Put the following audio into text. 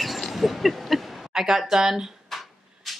I got done.